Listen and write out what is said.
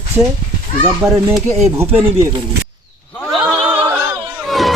হচ্ছে জব্বারের মেয়েকে এই ভূপেনই বিয়ে করবে।